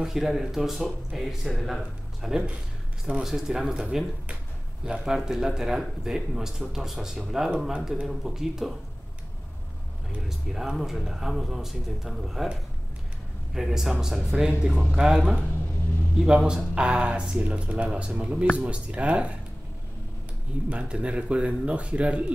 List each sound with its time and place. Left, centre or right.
0.0 s speech: centre
10.2 s speech: centre
13.6 s speech: centre
20.7 s speech: centre